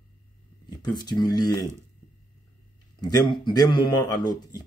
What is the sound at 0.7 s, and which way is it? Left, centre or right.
Speech, centre.